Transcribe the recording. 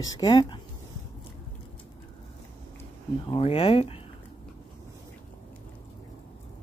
Biscuit. An Oreo.